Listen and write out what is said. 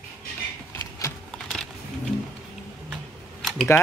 Di ka.